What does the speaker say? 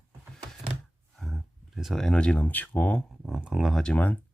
그래서 에너지 넘치고 건강하지만.